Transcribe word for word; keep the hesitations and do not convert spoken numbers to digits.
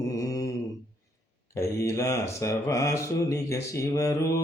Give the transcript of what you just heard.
కైలాసవాసునిగ శివరూ.